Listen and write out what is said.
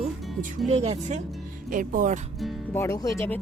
ঝুলে গেছে, এরপর বড় হয়ে যাবে।